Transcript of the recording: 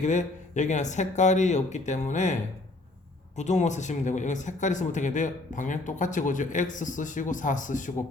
돼? 여기는 색깔이 없기 때문에 부등호만 쓰시면 되고, 여기 색깔이 쓰면 어떻게 돼요? 방향 똑같이 그죠? X 쓰시고 4 쓰시고.